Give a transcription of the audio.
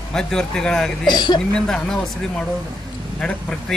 ಮಧ್ಯವರ್ತಿಗಳಾಗಲಿ ನಿಮ್ಮಿಂದ ಹಣ ವಸೂಲಿ ಮಾಡೋದು ನಡಕ್ ಪ್ರಕ್ರಿಯೆ.